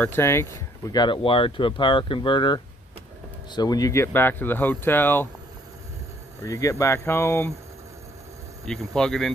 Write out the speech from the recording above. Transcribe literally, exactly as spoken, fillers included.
Our tank, we got it wired to a power converter. So when you get back to the hotel or you get back home, you can plug it in.